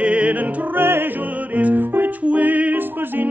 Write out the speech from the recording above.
Hidden treasure is, which whispers in.